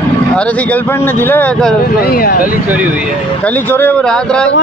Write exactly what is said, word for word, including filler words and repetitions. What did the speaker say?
अरे थी गर्लफ्रेंड ने दिले नहीं यार, कल ही चोरी हुई है। कल ही चोरी हुई रात रात।